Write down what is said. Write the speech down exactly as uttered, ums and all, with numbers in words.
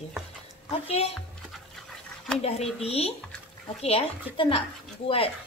Okey. Ni dah ready. Okey ya, kita nak buat.